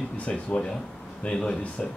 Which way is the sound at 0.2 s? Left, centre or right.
Left.